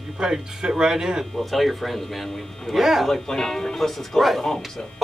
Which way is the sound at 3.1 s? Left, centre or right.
Centre.